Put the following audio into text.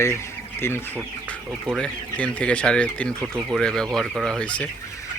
3 foot উপরে, 3 থেকে 3.5 foot উপরে ব্যবহার করা হয়েছে।